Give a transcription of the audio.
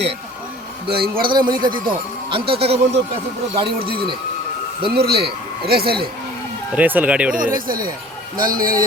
ಹಿಂಗೆ ಹೊಡೆದ್ರೆ ಮನೆ ಕತ್ತಿತ್ತು ಅಂತ ತಗೊಬಂದು ಪ್ಯಾಸನ್ ಗಾಡಿ ಹೊಡೆದಿದ್ದೀನಿ ಬನ್ನೂರಲ್ಲಿ ರೇಸಲ್ಲಿ. ರೇಸಲ್ಲಿ ಗಾಡಿ ಹೊಡೆದಿದ್ದೀರಿ? ರೇಸಲ್ಲಿ ನಾನು.